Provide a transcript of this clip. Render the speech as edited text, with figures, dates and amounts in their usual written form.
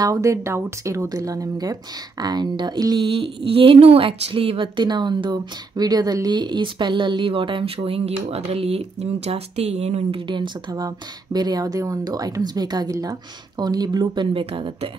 ಯಾವುದೇ ಡೌಟ್ಸ್ ಇರೋದಿಲ್ಲ ನಿಮಗೆ. ಆ್ಯಂಡ್ ಇಲ್ಲಿ ಏನು ಆ್ಯಕ್ಚುಲಿ ಇವತ್ತಿನ ಒಂದು ವಿಡಿಯೋದಲ್ಲಿ ಈ ಸ್ಪೆಲ್ಲಲ್ಲಿ what I am showing you, ಅದರಲ್ಲಿ ನಿಮ್ಗೆ ಜಾಸ್ತಿ ಏನು ಇಂಗ್ರೀಡಿಯೆಂಟ್ಸ್ ಅಥವಾ ಬೇರೆ ಯಾವುದೇ ಒಂದು ಐಟಮ್ಸ್ ಬೇಕಾಗಿಲ್ಲ. Only blue pen ಬೇಕಾಗತ್ತೆ.